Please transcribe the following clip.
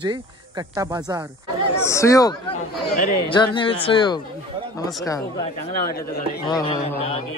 जे कट्टा बाजार. सुयोग, journey with सुयोग. नमस्कार. चांगला वाटत. हो.